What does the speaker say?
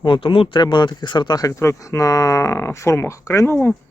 От, тому треба на таких сортах, як Тройка, на формах Крайнова.